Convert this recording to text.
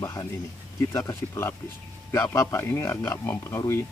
Bahan ini kita kasih pelapis, nggak apa-apa, ini nggak mempengaruhi.